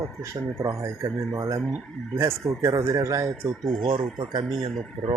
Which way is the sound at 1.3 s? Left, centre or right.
Right.